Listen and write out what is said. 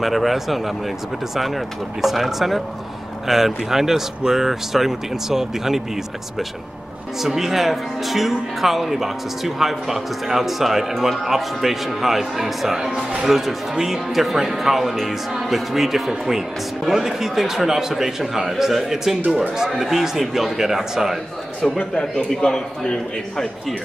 Matarazzo, and I'm an exhibit designer at the Liberty Science Center. And behind us, we're starting with the install of the honeybees exhibition. So we have two colony boxes, two hive boxes outside and one observation hive inside. And those are three different colonies with three different queens. One of the key things for an observation hive is that it's indoors and the bees need to be able to get outside. So with that, they'll be going through a pipe here.